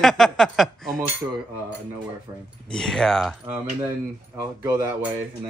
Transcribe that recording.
Almost to a nowhere frame. Yeah. And then I'll go that way, and